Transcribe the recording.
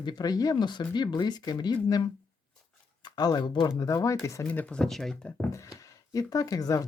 Приємно собі, близьким, рідним. Але в борг не давайте і самі не позичайте. І так, як завжди.